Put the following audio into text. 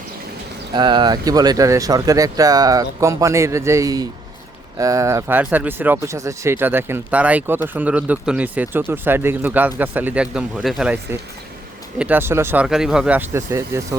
কি বলে এটারে, সরকারি একটা কোম্পানির যেই ফায়ার সার্ভিসের অফিস আছে সেইটা দেখেন, তারাই কত সুন্দর উদ্যোগ তো নিছে। চতুর সাইড দিয়ে কিন্তু গাছগাছালি দিয়ে একদম ভরে ফেলাইছে। এটা আসলে সরকারিভাবে আসতেছে যে।